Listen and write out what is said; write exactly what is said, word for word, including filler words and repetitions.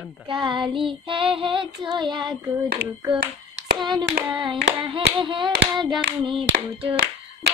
काली हे हे चोयाको धोको, सानो माया हे हे लगाउने फोटो।